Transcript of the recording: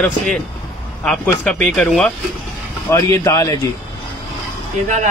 तरफ से आपको इसका पे करूँगा। और ये दाल है जी, ये दाल।